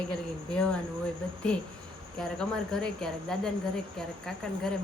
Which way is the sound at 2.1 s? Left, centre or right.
Centre.